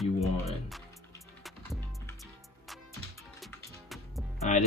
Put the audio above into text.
You won. All right,